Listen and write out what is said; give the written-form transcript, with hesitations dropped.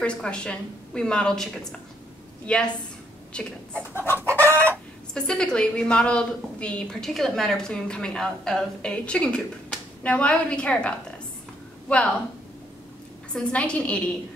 First question, we modeled chicken smell. Yes, chickens. Specifically, we modeled the particulate matter plume coming out of a chicken coop. Now, why would we care about this? Well, since 1980,